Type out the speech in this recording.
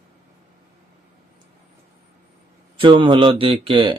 Chum holo dike.